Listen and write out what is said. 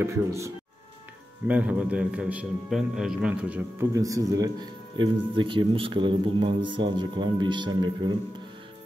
Yapıyoruz. Merhaba değerli kardeşlerim, ben Ercüment Hoca. Bugün sizlere evinizdeki muskaları bulmanızı sağlayacak olan bir işlem yapıyorum.